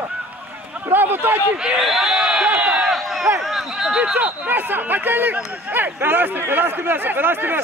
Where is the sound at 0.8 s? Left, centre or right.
Right.